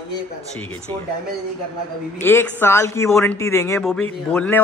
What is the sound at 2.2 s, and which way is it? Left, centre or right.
A man's voice, centre.